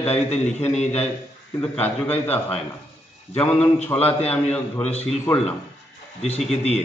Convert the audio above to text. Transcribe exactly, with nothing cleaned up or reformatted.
ডায়েরিতে লিখে নিয়ে যায়, কিন্তু কার্যকারিতা হয় না। যেমন ধরুন ছোলাতে আমি ধরে সিল করলাম ডিসিকে দিয়ে।